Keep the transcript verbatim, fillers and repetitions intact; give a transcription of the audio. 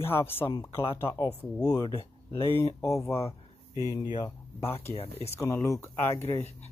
You have some clutter of wood laying over in your backyard. It's gonna look ugly.